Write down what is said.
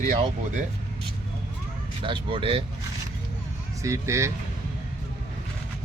ஆக போகுது. டேஷ்போர்டு, சீட்டு.